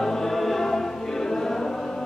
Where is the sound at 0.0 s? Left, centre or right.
Centre.